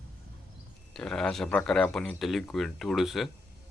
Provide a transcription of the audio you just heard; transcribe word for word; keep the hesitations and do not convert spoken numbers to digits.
तर अशा प्रकारे आपण इथं लिक्विड थोडंसं.